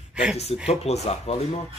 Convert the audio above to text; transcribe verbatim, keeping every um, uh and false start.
Da ti se toplo zahvalimo.